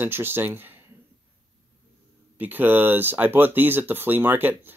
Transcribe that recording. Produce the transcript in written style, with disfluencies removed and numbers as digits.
Interesting, because I bought these at the flea market.